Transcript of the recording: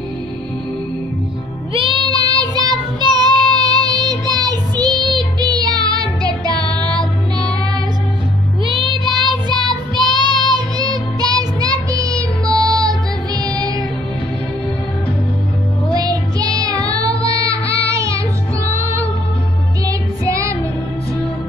With eyes of faith, I see beyond the darkness. With eyes of faith, there's nothing more to fear. With Jehovah, I am strong, determined to.